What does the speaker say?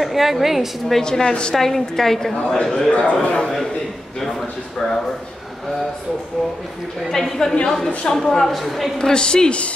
Ja, ik weet niet. Ik zit een beetje naar de styling te kijken. Kijk, je kan niet altijd op shampoo halen, vergeten. Precies.